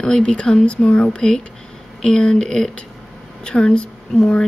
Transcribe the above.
Becomes more opaque and it turns more.